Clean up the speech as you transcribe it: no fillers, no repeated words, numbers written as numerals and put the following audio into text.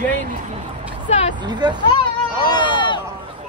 Sus. Oh!